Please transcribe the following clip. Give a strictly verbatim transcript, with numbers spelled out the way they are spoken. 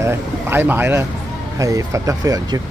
擺賣咧係罰得非常之。